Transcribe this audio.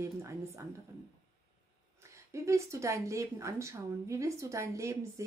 Leben eines anderen. Wie willst du dein Leben anschauen? Wie willst du dein Leben sehen?